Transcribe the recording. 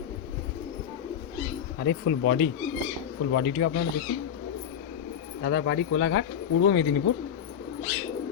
আর এই ফুল বডিটিও আপনারা দেখুন। দাদার বাড়ি কোলাঘাট, পূর্ব মেদিনীপুর।